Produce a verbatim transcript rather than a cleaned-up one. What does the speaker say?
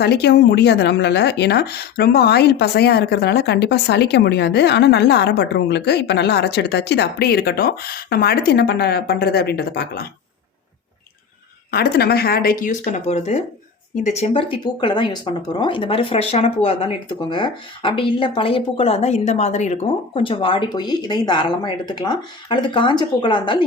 சலிக்கவும் முடியாது நம்மளால். ஏன்னா ரொம்ப ஆயில் பசையாக இருக்கிறதுனால கண்டிப்பாக சலிக்க முடியாது. ஆனால் நல்லா அரைப்பட்டுரும் உங்களுக்கு. இப்போ நல்லா அரைச்சி எடுத்தாச்சு. இது அப்படியே இருக்கட்டும். நம்ம அடுத்து என்ன பண்ண பண்ணுறது அப்படின்றத பார்க்கலாம். அடுத்து நம்ம ஹேர் டைக்கு யூஸ் பண்ண போகிறது இந்த செம்பருத்தி பூக்களை தான் யூஸ் பண்ண போகிறோம். இந்த மாதிரி ஃப்ரெஷ்ஷான பூவாக இருந்தாலும் எடுத்துக்கோங்க. அப்படி இல்லை பழைய பூக்களாக இருந்தால் இந்த மாதிரி இருக்கும், கொஞ்சம் வாடி போய் இதையும் தாராளமாக எடுத்துக்கலாம். அல்லது காஞ்ச பூக்களாக இருந்தாலும்.